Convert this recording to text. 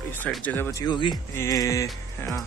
इस साइड जगह बची होगी ये।